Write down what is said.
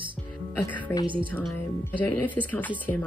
A crazy time. I don't know if this counts as TMI.